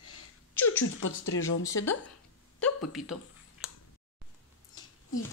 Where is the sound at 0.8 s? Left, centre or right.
Left.